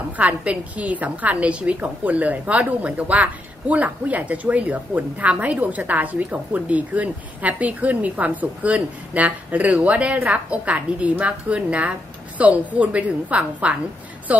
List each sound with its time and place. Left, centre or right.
0.2 s a woman's voice: centre